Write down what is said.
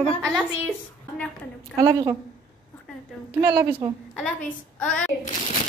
আল্লাহ হাফিজ। আল্লাহ হাফিজ কও। তুমি আল্লাহ হাফিজ কও। আল্লাহ হাফিজ।